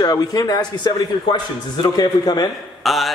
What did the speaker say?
We came to ask you 73 questions. Is it okay if we come in?